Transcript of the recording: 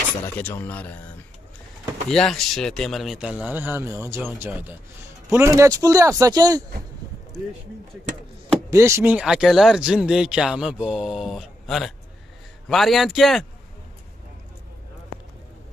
Akajonlarim. Yaxshi temir metallarni hamma yo'q joy joyida. Pulini necha pul deyapsiz, aka? 5000 chekamiz. 5000 akalar, jindek kami bor. Mana. Variantga.